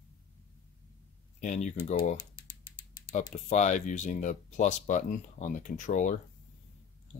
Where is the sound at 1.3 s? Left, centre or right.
Left.